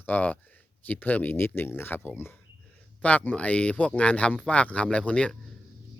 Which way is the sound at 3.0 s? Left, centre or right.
Left.